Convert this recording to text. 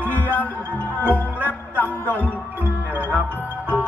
เทียนวงเล็บดำดงเนี่ยครับ